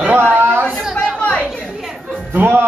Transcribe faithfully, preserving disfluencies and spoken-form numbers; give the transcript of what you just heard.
Раз, два.